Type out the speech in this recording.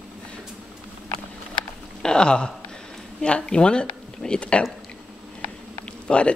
Oh, yeah, you want it? You want your tail? Bite it.